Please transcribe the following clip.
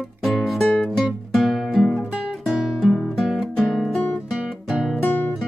(no speech)